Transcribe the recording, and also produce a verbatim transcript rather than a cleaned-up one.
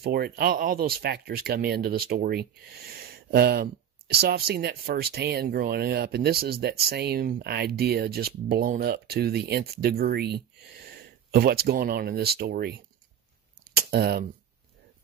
For it. All, all those factors come into the story. Um, so I've seen that firsthand growing up, and this is that same idea just blown up to the nth degree of what's going on in this story. Um,